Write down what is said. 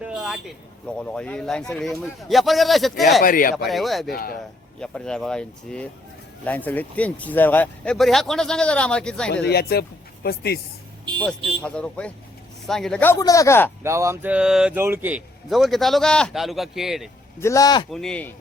8 आहेत. लोक लोक ही लाईन सगळी मग व्यापार करता शेतकरी आहे? व्यापारी, व्यापारी. होय, बेस्ट व्यापारी आहे बघा. यांची लाईन सगळी त्यांचीच आहे बघा. ए, बरं, ह्या कोणा सांगा जरा आम्हाला किती सांगितलं? याचं 35. 35,000 रुपये सांगितलं. गाव कुठलं काका? गाव आमचं जवळके. जवळ की तालुका? तालुका खेड. जिल्हा? पुणे.